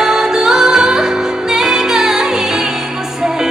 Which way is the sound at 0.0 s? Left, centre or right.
Centre.